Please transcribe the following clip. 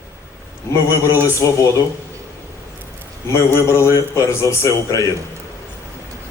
Ми вибрали свободу. Ми вибрали, перш за все, Україну.